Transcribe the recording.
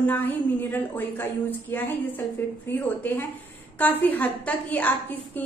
ना ही mineral oil का use किया है। ये सल्फेट फ्री होते हैं। काफी हद तक ये आपकी स्किन